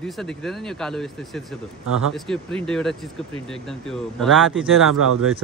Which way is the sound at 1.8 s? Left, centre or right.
Right.